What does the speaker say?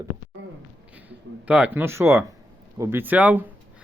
Так, ну що, обіцяв.